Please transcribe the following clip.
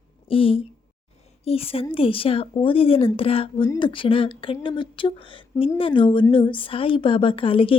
ಈ ಸಂದೇಶ ಓದಿದ ನಂತರ ಒಂದು ಕ್ಷಣ ಕಣ್ಣು ಮುಚ್ಚು. ನಿನ್ನ ನೋವನ್ನು ಸಾಯಿಬಾಬಾ ಕಾಲಿಗೆ.